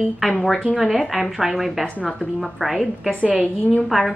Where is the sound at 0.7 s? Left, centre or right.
Centre.